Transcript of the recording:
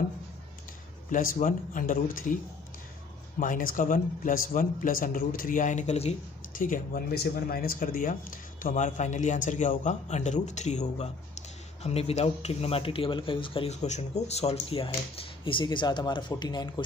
Plus 1 under root 3 minus का 1 plus 1 plus under root 3 आया निकल के, ठीक है। 1 में से 1 माइनस कर दिया तो हमारा फाइनली आंसर क्या होगा, अंडर रूट 3 होगा। हमने without trigonometric table का यूज़ कर इस क्वेश्चन को सॉल्व किया है। इसी के साथ हमारा 49 क्वेश्चन।